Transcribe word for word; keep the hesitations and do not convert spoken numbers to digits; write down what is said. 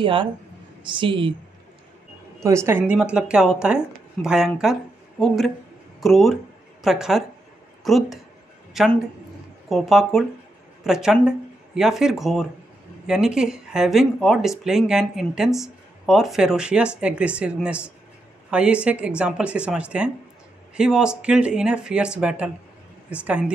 R C E. तो इसका हिंदी मतलब क्या होता है? भयंकर, उग्र, क्रूर, प्रखर, क्रुद्ध, चंड, कोपाकुल, प्रचंड या फिर घोर, यानी कि having or displaying an intense or ferocious aggressiveness. आइए इसे एक एग्जांपल से समझते हैं। He was killed in a fierce battle. इसका हिंदी।